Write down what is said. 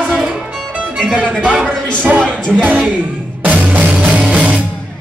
In terra de Barbara dei suoi gioielli.